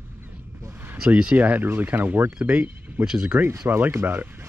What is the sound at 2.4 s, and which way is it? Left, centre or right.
Speech, centre.